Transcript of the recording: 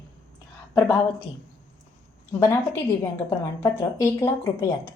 प्रभावती. बनावटी दिव्यांग प्रमाणपत्र 1 लाख रुपयात.